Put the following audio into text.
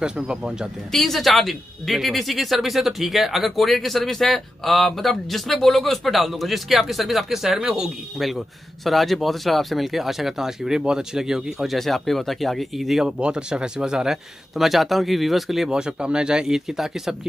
में पहुंच जाते हैं? 3 से 4 दिन। DTDC की सर्विस है तो ठीक है, अगर कोरियर की सर्विस है मतलब जिसमें बोलोगे उस पर डाल दूंगा, जिसकी आपकी सर्विस आपके शहर में होगी। बिल्कुल सर, आज बहुत अच्छा लगा आपसे मिलकर। आशा करता हूँ आज की वीडियो बहुत अच्छी लगी होगी। और जैसे आपको पता कि आगे ईदी का बहुत अच्छा फेस्टिवल आ रहा है, तो मैं चाहता हूँ कि व्यूवर्स के लिए बहुत शुभकामनाएं जाएँ ईद की, ताकि सबकी।